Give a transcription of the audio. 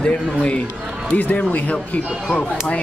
These definitely help keep the propane.